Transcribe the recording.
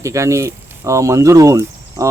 ठिकाणी मंजूर होऊन.